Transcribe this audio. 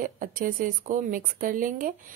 अच्छे से इसको मिक्स कर लेंगे।